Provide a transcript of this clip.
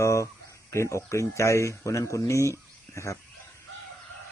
เกรงอกเกรงใจคนนั้นคนนี้นะครับ